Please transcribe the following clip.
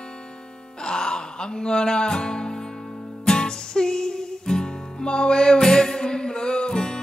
I'm gonna see my way away from blue.